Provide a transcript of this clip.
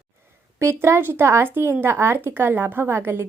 ಪಿತ್ರಾರ್ಜಿತ ಆಸ್ತಿಯಿಂದ ಆರ್ಥಿಕ ಲಾಭವಾಗಲಿದೆ.